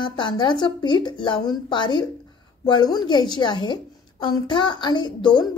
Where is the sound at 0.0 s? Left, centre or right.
Centre.